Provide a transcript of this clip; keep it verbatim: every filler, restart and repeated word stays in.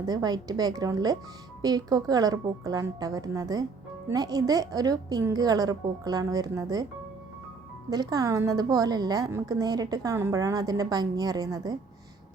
White ബാക്ക്ഗ്രൗണ്ടിൽ peacock colour പൂക്കളാണ് കേട്ടോ വരുന്നത്. പിന്നെ ഇത് ഒരു പിങ്ക് കളർ പൂക്കളാണ് വരുന്നത്. ഇതിൽ കാണുന്നത് പോലെയല്ല, നമുക്ക് നേരിട്ട് കാണുമ്പോഴാണ് അതിന്റെ ഭംഗി അറിയുന്നത്.